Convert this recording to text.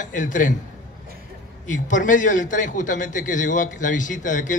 El tren. Y por medio del tren justamente que llegó la visita de aquel